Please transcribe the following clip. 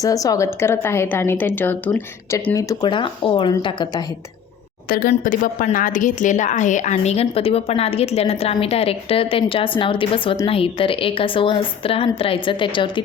स्वागत करत आहेत आणि त्यांच्यावरतून चटणी तुकडा ओवाळून टाकत आहेत. तर गणपती बाप्पांना आत घेतलेला आहे आणि गणपती बाप्पांना आत घेतल्यानंतर आम्ही डायरेक्ट त्यांच्या आसनावरती बसवत नाही, तर एक असं वस्त्र अंथरायचं, त्याच्यावरती.